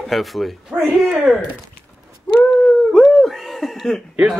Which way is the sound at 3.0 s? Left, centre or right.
Centre.